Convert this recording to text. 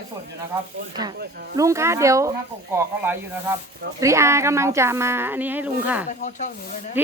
สดอยู่นะครับ ค่ะ ลุงคะเดี๋ยว นักกกอกก็ไหลอยู่นะครับ รีอากำลังจะมาอันนี้ให้ลุงค่ะ ไปห้องช่องหนูเลยนะ